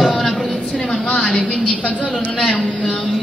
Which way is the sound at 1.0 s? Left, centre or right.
Left.